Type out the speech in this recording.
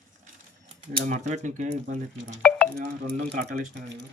ఇక్కడ మడత పెట్టడానికి ఇబ్బంది అవుతుందిరా. ఇక రెండు అంకలు అట్టాలు వేసిన నేను.